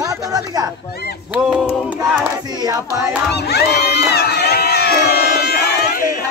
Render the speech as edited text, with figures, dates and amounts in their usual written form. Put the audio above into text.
1, 2, 3. Bungkar siapa yang punya? Bungkar.